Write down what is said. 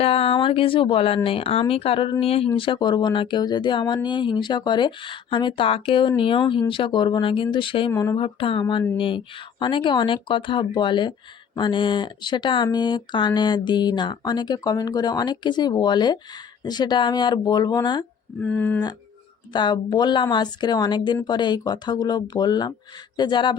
আমার কিছু বলার নেই। আমি কারোর নিয়ে হিংসা করব না। কেউ যদি আমার নিয়ে হিংসা করে, আমি তাকেও নিয়েও হিংসা করব না, কিন্তু সেই মনোভাবটা আমার নেই। অনেকে অনেক কথা বলে, মানে সেটা আমি কানে দিই না। অনেকে কমেন্ট করে অনেক কিছুই বলে, সেটা আমি আর বলবো না। তা বললাম আজকে অনেক দিন পরে এই কথাগুলো বললাম যে যারা।